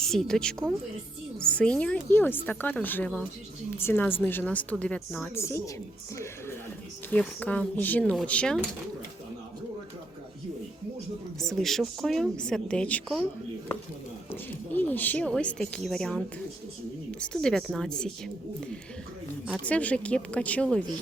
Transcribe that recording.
Сіточку, синя і ось така рожева. Ціна знижена 119. Кепка жіноча з вишивкою, сердечко. І ще ось такий варіант. 119. А це вже кепка чоловіча.